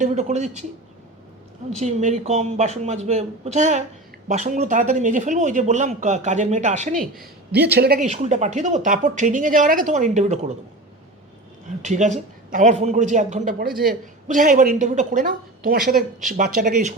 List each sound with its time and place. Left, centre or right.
0.0 s a woman's voice: right
1.7 s a woman's voice: right
11.8 s a woman's voice: right